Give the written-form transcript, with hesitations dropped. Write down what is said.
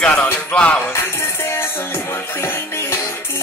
Got on this blonde one.